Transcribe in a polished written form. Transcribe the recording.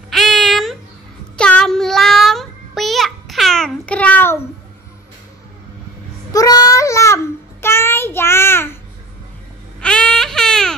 អានចម្លងពាក្យខាងក្រោមព្រលឹមកាយាអាហារ។